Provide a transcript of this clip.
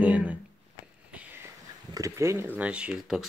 Крепление, значит, так.